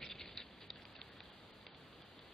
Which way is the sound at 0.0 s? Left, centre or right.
Centre.